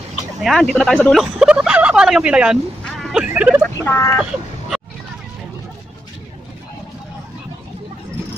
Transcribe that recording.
Ayan, dito na tayo sa dulo. Walang yung pila yan. Pila.